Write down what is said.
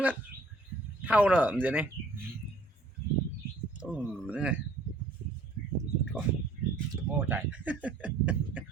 เฒ่าแล้ว มันจะนี่ เออ นี่ไง โอ้ ใช่